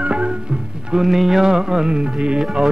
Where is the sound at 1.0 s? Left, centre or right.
Centre.